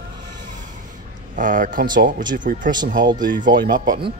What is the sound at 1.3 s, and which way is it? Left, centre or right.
Speech, right.